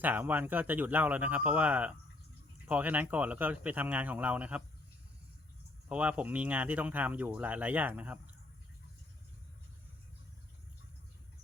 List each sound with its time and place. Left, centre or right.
0.0 s speech: centre
5.9 s speech: centre